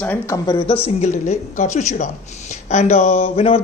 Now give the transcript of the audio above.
Time compared with the single relay got switched on. And whenever